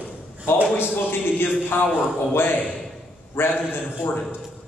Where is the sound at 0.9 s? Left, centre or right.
Left.